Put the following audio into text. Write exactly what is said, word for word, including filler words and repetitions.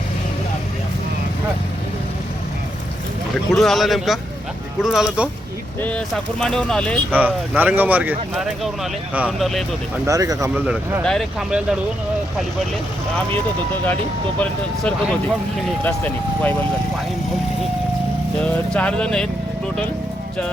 हे कुठून आला नेमका? कुठून आला तो? ते साकूरमांडीवरून आले. हा, नारायणगाव मार्गे. नारायणगावरून आले. हा. जुन्नरला येत होते. आणि डायरेक्ट का खांबळ्याला धडक? डायरेक्ट खांबळ्याला धडवून अ, खाली पडले. आम्ही येत होतो तर गाडी तोपर्यंत सरकत होती रस्त्याने, वायबल झाली. तर चार जण आहेत टोटल.